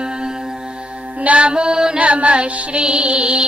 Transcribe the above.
नमो नमः श्री।